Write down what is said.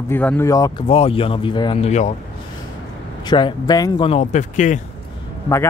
Vivere a New York vogliono vivere a New York, cioè vengono perché magari.